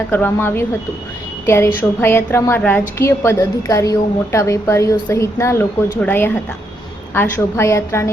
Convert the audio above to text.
કરવામાં આવ્યું હતું. ત્યારે શોભાયાત્રામાં રાજકીય પદ અધિકારીઓ, મોટા વેપારીઓ સહિતના લોકો જોડાયા હતા. આ શોભાયાત્રાને.